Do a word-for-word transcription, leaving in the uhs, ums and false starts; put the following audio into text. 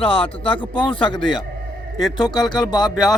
رات تک پہنچ سکدے آ۔ ایتھوں کل کل بیاس۔